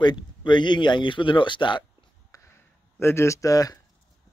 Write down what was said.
Where yin yang is, but they're not stuck. They're just.